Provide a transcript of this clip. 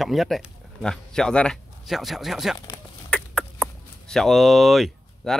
Trọng nhất đấy. Nào, Sẹo ra đây. Sẹo, Sẹo, Sẹo, Sẹo. Sẹo ơi, ra.